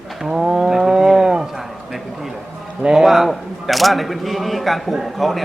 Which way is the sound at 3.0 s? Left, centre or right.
Centre.